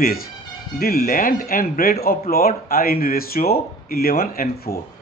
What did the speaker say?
The length and breadth of plot are in ratio 11 and 4.